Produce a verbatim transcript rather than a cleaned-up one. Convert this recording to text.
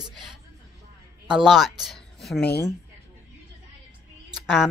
A lot for me. Um,